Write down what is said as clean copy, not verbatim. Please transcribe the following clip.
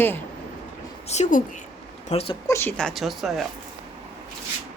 시국 벌써 꽃이 다 졌어요.